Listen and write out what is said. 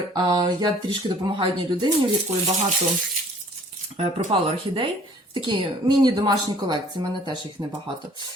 Я трішки допомагаю одній людині, в якої багато пропало орхідей. В такій міні-домашній колекції, в мене теж їх небагато.